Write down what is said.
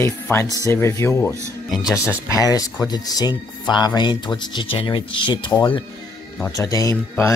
Fancy reviews. And just as Paris couldn't sink farther into its degenerate shithole, Notre Dame.